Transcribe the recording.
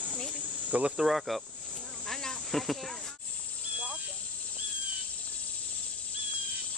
Maybe. Go lift the rock up. No, I'm not. I can't. Walking.